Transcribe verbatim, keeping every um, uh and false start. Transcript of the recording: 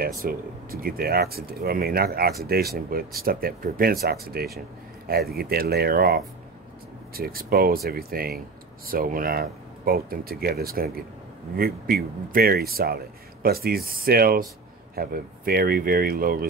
So to get the oxid, I mean not oxidation, but stuff that prevents oxidation. I had to get that layer off to expose everything. So when I bolt them together, it's gonna get be very solid. Plus these cells have a very, very low